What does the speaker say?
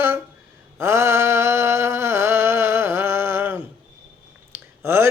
આ.